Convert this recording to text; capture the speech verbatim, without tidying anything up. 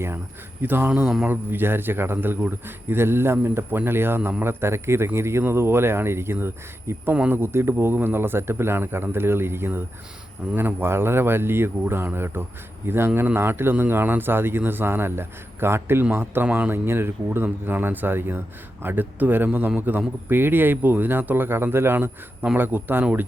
ഇതാണ് നമ്മൾ വിചാരിച്ച കടന്തൽ കൂട്. ഇതെല്ലാം എന്റെ പൊന്നളിയാ നമ്മളെ തിരക്കി ഇറങ്ങിയിരിക്കുന്നത് പോലെയാണ് ഇരിക്കുന്നത്. ഇപ്പം വന്ന് കുത്തിയിട്ട് പോകുമെന്നുള്ള സെറ്റപ്പിലാണ് കടന്തലുകൾ ഇരിക്കുന്നത്. അങ്ങനെ വളരെ വലിയ കൂടാണ് കേട്ടോ. ഇതങ്ങനെ നാട്ടിലൊന്നും കാണാൻ സാധിക്കുന്നൊരു സാധനമല്ല. കാട്ടിൽ മാത്രമാണ് ഇങ്ങനൊരു കൂട് നമുക്ക് കാണാൻ സാധിക്കുന്നത്. അടുത്ത് വരുമ്പോൾ നമുക്ക് നമുക്ക് പേടിയായി പോകും. ഇതിനകത്തുള്ള കടന്തലാണ് നമ്മളെ കുത്താൻ ഓടി.